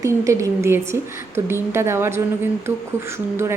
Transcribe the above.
3টে ডিম দিয়েছি। তো ডিমটা দেওয়ার জন্য কিন্তু খুব সুন্দর।